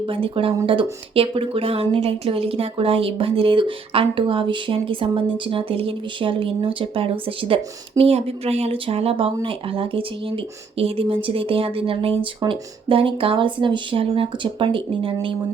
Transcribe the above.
ఇబ్బంది కూడా ఉండదు. ఎప్పుడు కూడా అన్ని లైట్లు వెలిగినా కూడా ఇబ్బంది లేదు అంటూ ఆ విషయానికి సంబంధించిన తెలియని విషయాలు ఎన్నో చెప్పాడు శశిధర్. మీ అభిప్రాయాలు చాలా బాగున్నాయి, అలాగే చెయ్యండి. ఏది మంచిదైతే అది నిర్ణయించుకొని దానికి కావాల్సిన విషయాలు నాకు చెప్పండి. నేను అన్నీ ముందు.